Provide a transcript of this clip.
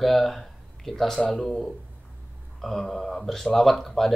Kita selalu bersolawat kepada